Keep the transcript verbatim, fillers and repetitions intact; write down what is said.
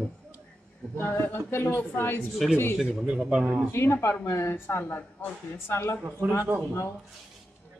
Ε, Θέλω fries with Σε λίγο, σε cheese. λίγο, λίγο θα πάρουμε εμείς. Ή να πάρουμε salad. Όχι, salad. Χωρίς δόγμα. No.